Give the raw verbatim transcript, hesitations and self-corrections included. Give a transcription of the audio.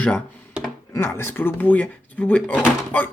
No ale spróbuję, spróbuję. O, oj.